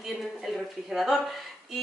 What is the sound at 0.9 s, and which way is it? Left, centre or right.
Speech, centre.